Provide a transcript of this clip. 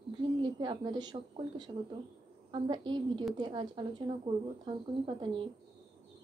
Green লিফে আপনাদের সকলকে স্বাগত। আমরা এই ভিডিওতে আজ আলোচনা করব থানকুনি পাতা নিয়ে।